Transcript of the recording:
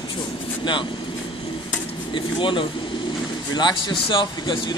Now, if you want to relax yourself, because you